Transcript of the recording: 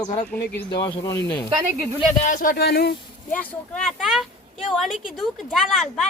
ખરા, કોને કીધું દવા છોડવાની નહીં? તને કીધું લે દવા છોટવાનું? બે છોકરા હતા તે ઓલી કીધું કે જા લાલભાઈ.